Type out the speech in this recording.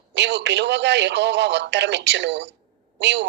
నీవు పిలువగా యెహోవా ఉత్తరమిచ్చును. నీవు.